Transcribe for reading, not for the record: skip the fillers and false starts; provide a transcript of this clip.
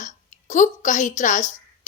खूप काही त्रास.